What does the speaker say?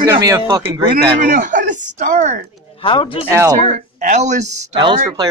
Gonna be a fucking great battle. We don't even know how to start. How does it work? L is start. L is for player.